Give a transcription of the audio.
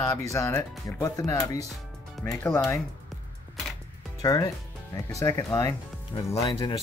Knobbies on it. You butt the knobbies, make a line, turn it, make a second line. Where the lines